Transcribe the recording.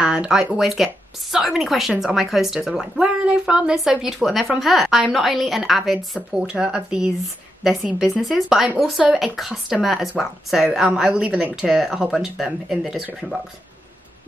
And I always get so many questions on my coasters of like, where are they from? They're so beautiful, and they're from her. I'm not only an avid supporter of these Desi businesses, but I'm also a customer as well. So I will leave a link to a whole bunch of them in the description box.